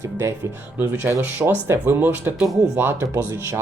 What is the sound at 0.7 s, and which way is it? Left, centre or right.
Speech, right.